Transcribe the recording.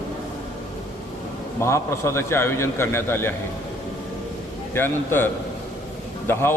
महाप्रसादाचे आयोजन करण्यात आले आहे. त्यानंतर 10.